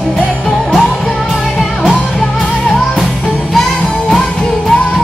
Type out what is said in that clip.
Let go, hold on, now hold on, oh, no matter what you want.